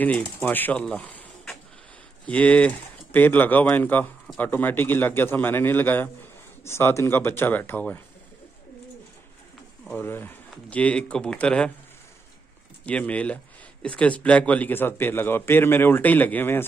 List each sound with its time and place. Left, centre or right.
0.0 s a man's voice: centre
2.2 s a man's voice: centre
9.9 s a man's voice: left
10.7 s speech: centre
12.8 s a man's voice: centre